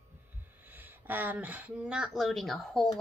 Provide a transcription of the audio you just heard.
Not loading a whole